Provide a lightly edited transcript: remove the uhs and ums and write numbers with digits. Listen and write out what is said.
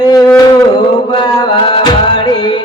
પાવાવાળી.